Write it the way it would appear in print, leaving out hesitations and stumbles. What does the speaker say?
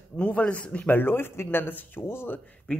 Nur weil es nicht mehr läuft wegen deiner Psychose, wegen